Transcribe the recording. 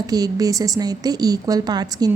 Cake బేసెస్ని అయితే equal parts కింద.